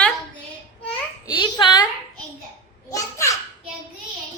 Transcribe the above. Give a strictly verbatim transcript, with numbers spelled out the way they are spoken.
E for? Egg. Egg.